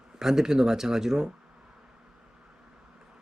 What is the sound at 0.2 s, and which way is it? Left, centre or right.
Speech, centre.